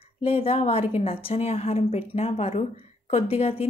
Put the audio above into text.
లేదా వారికి నచ్చని ఆహారం పెట్టినా వారు కొద్దిగా తిని.